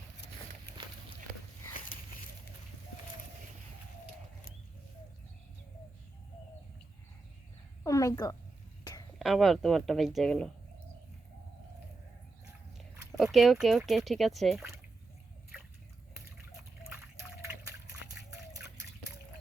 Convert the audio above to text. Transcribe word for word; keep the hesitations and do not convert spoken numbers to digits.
Oh my God. আবার তোমারটা বেজে গেল। ওকে ওকে ওকে, ঠিক আছে।